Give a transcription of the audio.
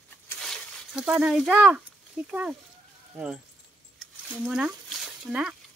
Apa na ija? Ika. Mo na? Una?